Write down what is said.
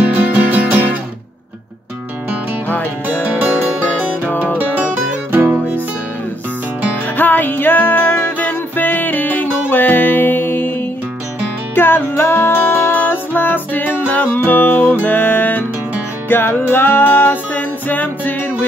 Higher than all of their voices, higher than fading away. Got lost, lost in the moment. Got lost and tempted with.